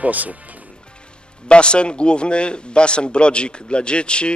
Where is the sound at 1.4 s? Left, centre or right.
Left.